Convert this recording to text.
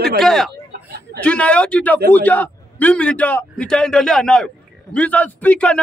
Care. Jina yote itakuja, mimi nitaendelea nayo. Mr. Speaker.